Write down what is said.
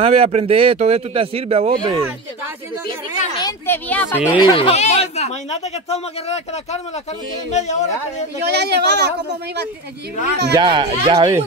Ve, aprender, todo esto te sirve a vos, ve. Físicamente, vieja, sí. Imagínate que estamos más guerrera que la Carmen tiene media hora. Yo ya llevaba como me iba. Ya, ve.